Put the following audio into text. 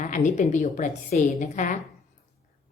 อันนี้เป็นประโยคปฏิเสธนะคะ